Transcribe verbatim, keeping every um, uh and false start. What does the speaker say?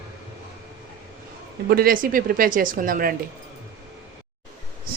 ఇప్పుడు recipe prepare చేసుకుందాం రండి.